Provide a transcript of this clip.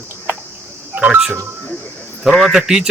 Correction. తర్వాత teacher.